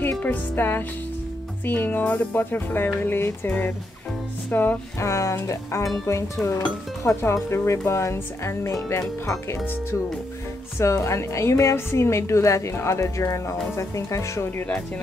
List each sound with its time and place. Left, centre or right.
0.2 s speech: left
4.5 s music: left
4.9 s a woman's voice: left
10.8 s a woman's voice: left